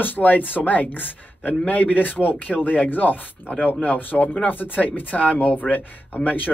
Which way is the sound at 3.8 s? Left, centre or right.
Left.